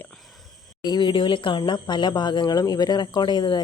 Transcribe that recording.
ഈ വീഡിയോയിൽ കാണുന്ന പല ഭാഗങ്ങളും ഇവർ റെക്കോർഡ് ചെയ്തത്.